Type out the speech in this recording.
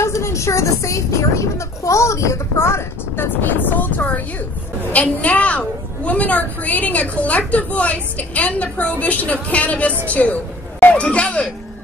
Doesn't ensure the safety or even the quality of the product that's being sold to our youth. And now, women are creating a collective voice to end the prohibition of cannabis too. Together.